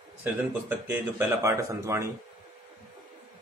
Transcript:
सृजन पुस्तक के जो पहला पार्ट है संतवाणी।